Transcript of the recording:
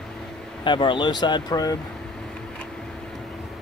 Have our low side probe.